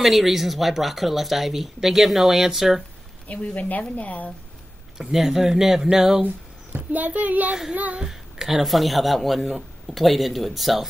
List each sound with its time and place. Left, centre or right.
0.0 s speech: centre
3.3 s speech: left
4.9 s speech: centre
6.2 s a child's voice: right
8.0 s speech: centre